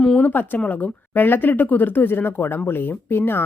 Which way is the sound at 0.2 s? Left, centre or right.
Left.